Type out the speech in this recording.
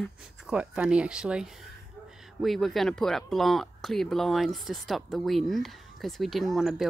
It's quite funny actually. We were going to put up clear blinds to stop the wind because we didn't want to build.